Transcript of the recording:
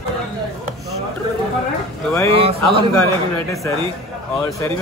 तो भाई अब हम खाने के बैठे सहरी, और सहरी में।